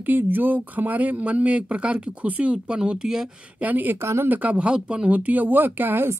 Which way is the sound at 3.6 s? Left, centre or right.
Right.